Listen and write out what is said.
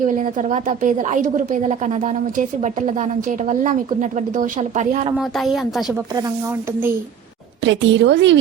వెళ్ళిన తర్వాత ఐదుగురు పేదలకు అన్నదానము చేసి బట్టల దానం చేయడం వల్ల మీకున్నటువంటి దోషాలు పరిహారం అవుతాయి. అంతా శుభప్రదంగా ఉంటుంది. ప్రతిరోజు ఈ